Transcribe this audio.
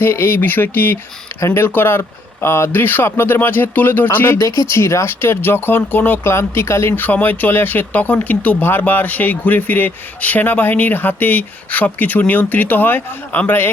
এই বিষয়টি হ্যান্ডেল করার দৃশ্য আপনাদের মাঝে তুলে ধরছি। আমরা দেখেছি রাষ্ট্রের যখন কোনো ক্লান্তিকালীন সময় চলে আসে তখন কিন্তু বারবার সেই ঘুরে ফিরে সেনাবাহিনীর হাতেই সবকিছু নিয়ন্ত্রিত হয়। আমরা।